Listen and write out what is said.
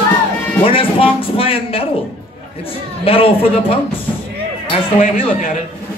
We're just punks playing metal. It's metal for the punks. That's the way we look at it.